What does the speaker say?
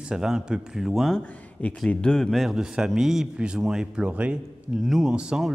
Ça va un peu plus loin et que les deux mères de famille, plus ou moins éplorées, nouent ensemble.